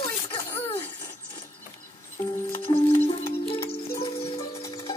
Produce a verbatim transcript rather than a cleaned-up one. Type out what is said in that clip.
Скользко.